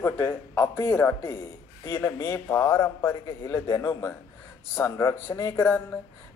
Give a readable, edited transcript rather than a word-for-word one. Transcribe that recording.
කොට අපේ රටේ තියෙන මේ පාරම්පරික හෙළ දැනුම සංරක්ෂණය කරන්න.